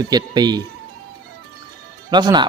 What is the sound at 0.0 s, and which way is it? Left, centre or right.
Speech, centre.